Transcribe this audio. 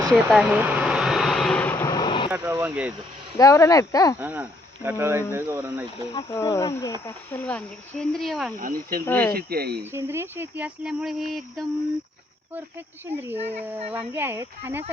शेत आहे. काटाळ वांगे यायचं. गावरान आहेत का? हा, काटाळ यायचं, गौरा नाही. अस्सल वांगे आहेत, अस्सल वांगे, सेंद्रिय वांगे. आणि सेंद्रिय शेती आहे. सेंद्रिय शेती असल्यामुळे हे एकदम परफेक्ट सेंद्रिय वांगे आहेत खाण्यासाठी.